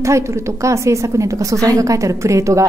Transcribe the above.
タイトルとか制作年とか素材が書いてあるプレートが。